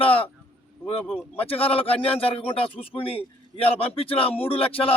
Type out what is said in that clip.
మత్స్యకారులకు అన్యాయం జరగకుండా చూసుకుని ఇవాళ పంపించిన 3 లక్షల.